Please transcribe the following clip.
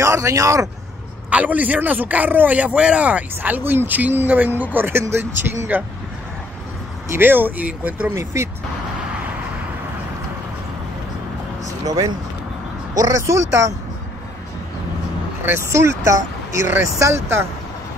Señor, señor, algo le hicieron a su carro allá afuera. Y salgo en chinga, vengo corriendo en chinga. Y veo y encuentro mi Fit. Si lo ven. Pues resulta y resalta.